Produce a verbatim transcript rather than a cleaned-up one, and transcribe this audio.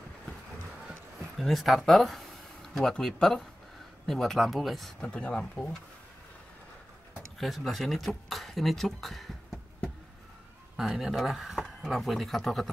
Ini starter buat wiper, ini buat lampu guys, tentunya lampu. Oke, sebelah sini cuk, ini cuk. Nah, ini adalah lampu indikator.